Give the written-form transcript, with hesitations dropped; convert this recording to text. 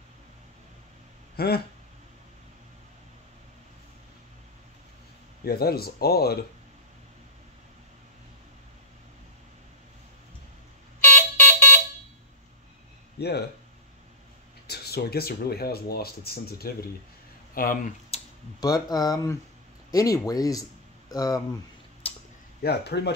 Huh? Yeah, that is odd. Yeah. So I guess it really has lost its sensitivity. But anyways, yeah, pretty much.